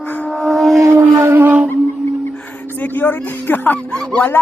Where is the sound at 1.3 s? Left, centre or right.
Right.